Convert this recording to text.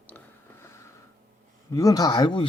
이건 다 알고.